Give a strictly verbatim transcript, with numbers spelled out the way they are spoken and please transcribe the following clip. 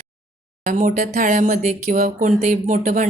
मोठ्या थाळ्यामध्ये किंवा कोणतंही मोठं भांडं.